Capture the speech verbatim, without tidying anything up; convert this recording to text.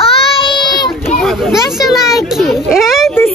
Oi! Deixa o like. Eita,